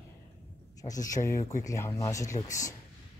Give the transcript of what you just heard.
So I'll just show you quickly how nice it looks.